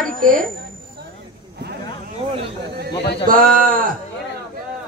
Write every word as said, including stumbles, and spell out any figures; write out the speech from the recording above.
के। वाह।